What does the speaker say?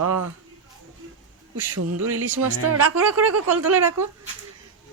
খুব সুন্দর ইলিশ মাছ তো। রাখো রাখো রাখো, কলতলা রাখো।